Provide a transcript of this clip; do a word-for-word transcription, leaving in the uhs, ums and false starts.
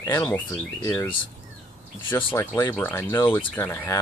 Animal food is just like labor. I know it's gonna happen.